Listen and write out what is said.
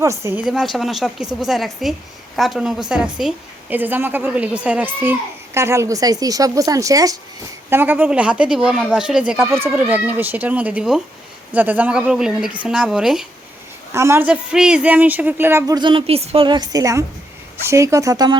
করছি। এই যে মাল সাবানা সব কিছু গুছাই রাখছি, কার্টুনও গুছাই রাখছি, এই যে জামা কাপড়গুলি গুছাই রাখছি, কাঁঠাল গুছাইছি, সব গুছান শেষ। জামা কাপড়গুলো হাতে দিব, আমার বাসুরে যে কাপড় চোপড়ের ব্যাগ নেবে সেটার মধ্যে দিব, যাতে জামা কাপড়গুলোর মধ্যে কিছু না ভরে। আমার যে ফ্রিজে আমি শফিকুলের আব্বুর জন্য পিস ফল রাখছিলাম, সেই কথা তো আমার।